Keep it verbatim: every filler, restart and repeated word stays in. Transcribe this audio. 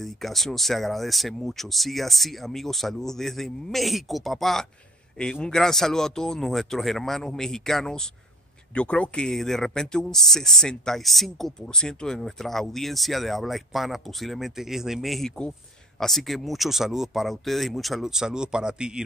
Dedicación se agradece mucho. Sigue así, amigos. Saludos desde México, papá. Eh, un gran saludo a todos nuestros hermanos mexicanos. Yo creo que de repente un sesenta y cinco por ciento de nuestra audiencia de habla hispana posiblemente es de México. Así que muchos saludos para ustedes y muchos saludos para ti,